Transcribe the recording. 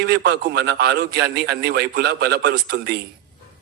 కరివేపాకు మన ఆరోగ్యాన్ని అన్ని వైపులా బలపరుస్తుంది.